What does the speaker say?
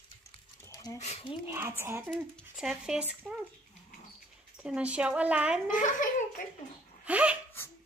Ja, tag den. Tag fisken. Den er sjov at lege med. Hej.